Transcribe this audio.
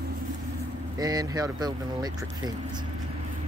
And how to build an electric fence.